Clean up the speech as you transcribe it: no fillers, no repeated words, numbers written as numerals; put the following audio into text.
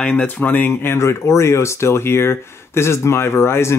That's running Android Oreo still here. This is my Verizon.